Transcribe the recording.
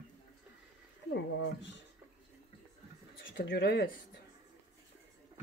No właśnie. Coś ta dziura jest.